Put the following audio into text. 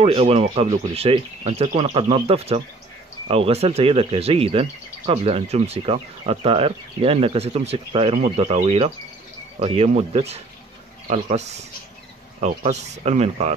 أولا وقبل كل شيء أن تكون قد نظفت أو غسلت يدك جيدا قبل أن تمسك الطائر، لأنك ستمسك الطائر مدة طويلة وهي مدة القص أو قص المنقار.